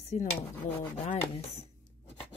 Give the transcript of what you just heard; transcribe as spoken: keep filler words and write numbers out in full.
See no little diamonds.